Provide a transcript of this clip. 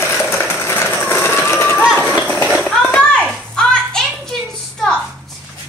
Oh no! Our engine stopped.